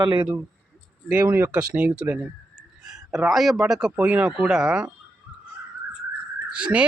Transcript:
లేదు దేవుని యొక్క స్నేహితుడని. రాయబడకపోయినా కూడా.